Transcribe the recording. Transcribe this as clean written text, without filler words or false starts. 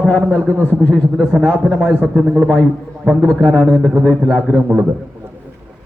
നൽകുന്ന സുവിശേഷത്തിന്റെ സനാതനമായ സത്യം നിങ്ങളുമായി പങ്കുവെക്കാനാണ് എന്റെ ഹൃദയത്തിൽ ആഗ്രഹമുള്ളത്.